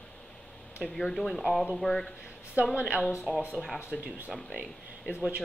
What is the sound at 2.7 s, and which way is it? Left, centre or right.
Speech, right.